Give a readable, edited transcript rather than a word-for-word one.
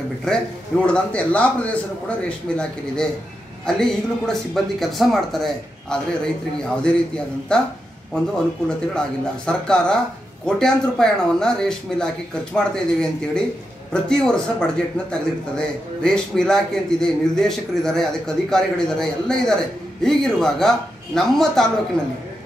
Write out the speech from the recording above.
ಬಿಟ್ಟರೆ ಇನ್ನು ಉಳಿದಂಥ ಎಲ್ಲ ಪ್ರದೇಶನೂ ಕೂಡ ರೇಷ್ಮೆ ಇಲಾಖೆಯಲ್ಲಿದೆ. ಅಲ್ಲಿ ಈಗಲೂ ಕೂಡ ಸಿಬ್ಬಂದಿ ಕೆಲಸ ಮಾಡ್ತಾರೆ. ಆದರೆ ರೈತರಿಗೆ ಯಾವುದೇ ರೀತಿಯಾದಂಥ ಒಂದು ಅನುಕೂಲತೆಗಳಾಗಿಲ್ಲ. ಸರ್ಕಾರ ಕೋಟ್ಯಾಂತರ ರೂಪಾಯಿ ಹಣವನ್ನು ರೇಷ್ಮೆ ಇಲಾಖೆ ಖರ್ಚು ಮಾಡ್ತಾ ಇದ್ದೀವಿ ಅಂತೇಳಿ ಪ್ರತಿ ವರ್ಷ ಬಡ್ಜೆಟ್ನ ತೆಗೆದಿಡ್ತದೆ. ರೇಷ್ಮೆ ಇಲಾಖೆ ಅಂತಿದೆ, ನಿರ್ದೇಶಕರಿದ್ದಾರೆ, ಅದಕ್ಕೆ ಅಧಿಕಾರಿಗಳಿದ್ದಾರೆ, ಎಲ್ಲ ಇದ್ದಾರೆ. ಹೀಗಿರುವಾಗ ನಮ್ಮ ತಾಲೂಕಿನಲ್ಲಿ